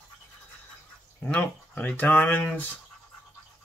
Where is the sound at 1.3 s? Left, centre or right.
Left.